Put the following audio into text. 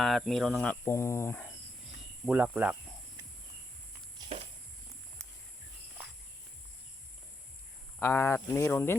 At meron na nga pong bulaklak. At meron din.